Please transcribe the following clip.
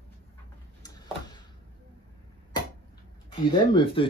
You then move through